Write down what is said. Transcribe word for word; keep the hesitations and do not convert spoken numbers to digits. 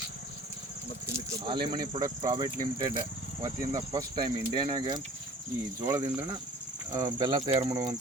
ಆಲೆಮಣಿ product private limited ವತಿಯಿಂದ first time ಇಂಡಿಯಾನಾಗ ಈ ಜೋಳದಿಂದನ ಆ, ಬೆಲ್ಲ ತಯಾರು ಮಾಡುವಂಥ.